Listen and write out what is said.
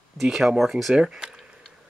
decal markings there.